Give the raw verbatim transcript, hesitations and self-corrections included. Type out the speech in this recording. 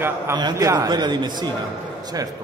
E anche con quella di Messina. Certo.